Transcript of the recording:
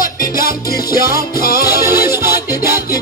The donkey can't call. Tell me which part the donkey.